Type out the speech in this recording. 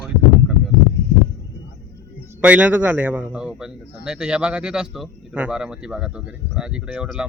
इथे मुक्कामी होतो. पहिल्यांदाच आलं ह्या भागामध्ये? हो, पहिल्यांदाच. नाही तर ह्या भागात येत असतो इकडे बारामती भागात वगैरे, पण आज इकडे एवढं लांब.